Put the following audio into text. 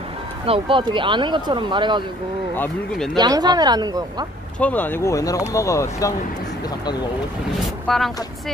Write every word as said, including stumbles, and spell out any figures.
나 오빠가 되게 아는 것처럼 말해가지고. 아, 물금 옛날에. 양산을 아는 건가? 아, 처음은 아니고 옛날에 엄마가 시장 했을 때 잠깐 이거 오고. 오빠랑 같이.